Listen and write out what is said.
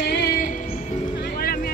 Hindi ko alam.